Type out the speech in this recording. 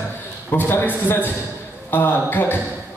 Во-вторых, сказать, как.